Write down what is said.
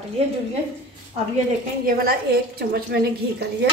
ये जुलियन। अब ये देखें, ये वाला एक चम्मच मैंने घी का लिया।